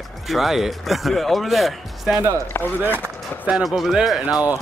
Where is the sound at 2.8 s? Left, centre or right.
Right.